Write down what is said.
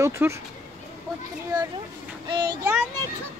Otur. Oturuyorum. Yani çok